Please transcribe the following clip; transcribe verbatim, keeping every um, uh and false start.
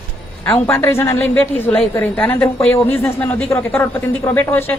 આ હું પાંત્રીસ જણાને લઈને બેઠી છું લાઈવ કરીને, તો આના અંદર હું કોઈ એવો બિઝનેસમેનનો દીકરો કે કરોડપતિનો દીકરો બેઠો હશે?